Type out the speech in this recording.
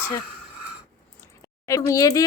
ইয়ে দিয়ে।